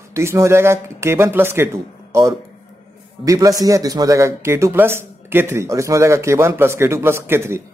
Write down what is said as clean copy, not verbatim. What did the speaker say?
तो इसमें हो जाएगा K1 plus K2, और B plus C है तो इसमें हो जाएगा K2 plus K3, और इसमें हो जाएगा K1 plus K2 plus K3।